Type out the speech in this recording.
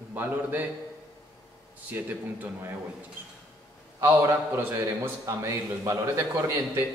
Un valor de 7.9 voltios. Ahora procederemos a medir los valores de corriente.